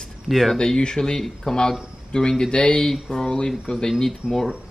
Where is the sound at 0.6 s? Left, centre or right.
Left.